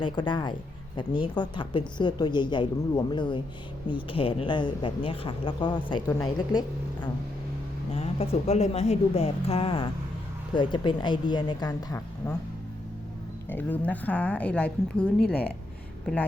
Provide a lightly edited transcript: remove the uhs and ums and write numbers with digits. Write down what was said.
อะไรก็ได้ แบบนี้ก็ถักเป็นเสื้อตัวใหญ่ๆหลวมๆเลย มีแขนเลยแบบนี้ค่ะ แล้วก็ใส่ตัวไหนเล็กๆเอา นะป้าสุก็เลยมาให้ดูแบบค่ะ เผื่อจะเป็นไอเดียในการถักเนาะ อย่าลืมนะคะไอ้ลายพื้นๆนี่แหละ เป็นลาย